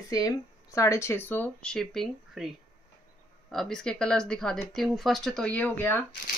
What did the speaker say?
Same 650, shipping free. अब इसके colours दिखा देती हूँ। फर्स्ट तो ये हो गया।